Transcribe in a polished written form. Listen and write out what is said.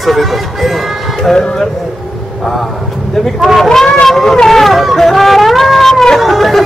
Zorritos. A ver, a ver. Ah. Ya me quité.